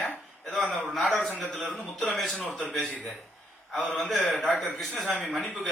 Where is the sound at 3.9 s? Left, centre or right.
Centre.